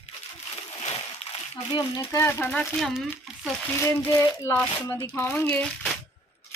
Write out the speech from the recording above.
अभी हमने कहा था ना कि हम सस्ती रेंज लास्ट में दिखावेंगे।